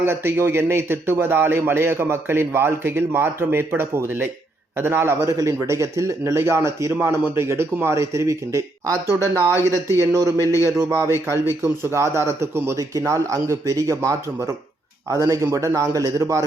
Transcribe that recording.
அரசாங்கத்தையோ என்னை திட்டுவதாலே மலையக மக்களின் வாழ்க்கையில் மாற்றம் ஏற்பட போவதில்லை. அதனால் அவர்களின் விடயத்தில் நிலையான தீர்மானம் ஒன்றை எடுக்குமாறே தெரிவிக்கின்றேன். அத்துடன் 1800 மில்லியன் ரூபாவை கல்விக்கும் சுகாதாரத்துக்கும் ஒதுக்கினால் அங்கு பெரிய மாற்றம் வரும். அதனையும் விட நாங்கள்.